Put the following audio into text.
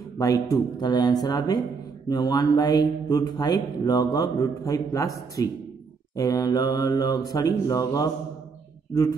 By two. তাহলে answer হবে 1 by root five log of root five plus three, log, sorry, log of root.